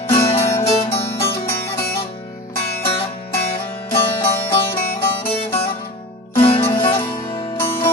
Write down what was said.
(no speech)